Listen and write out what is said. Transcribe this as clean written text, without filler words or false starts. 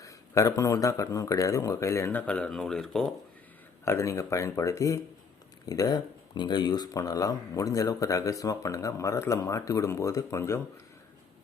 கருப்பு நூல் தான் கட்டணும் கிடையாது. உங்கள் கையில் என்ன கலர் நூல் இருக்கோ அதை நீங்கள் பயன்படுத்தி இதை நீங்கள் யூஸ் பண்ணலாம். முடிஞ்ச அளவுக்கு ரகசியமாக பண்ணுங்கள். மரத்தில் மாட்டி விடும்போது கொஞ்சம்